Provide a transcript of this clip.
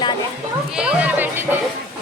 ये इधर बैठेंगे.